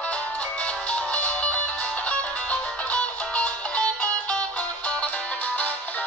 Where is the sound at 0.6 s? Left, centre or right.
Left.